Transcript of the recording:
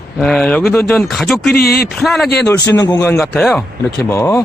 여기도 좀 가족끼리 편안하게 놀 수 있는 공간 같아요. 이렇게 뭐.